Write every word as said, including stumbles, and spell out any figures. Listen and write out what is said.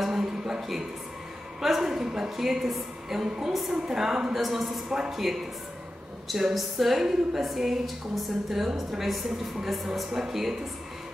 Rico em plaquetas. O plasma rico em plaquetas é um concentrado das nossas plaquetas. Tiramos sangue do paciente, concentramos através de centrifugação as plaquetas.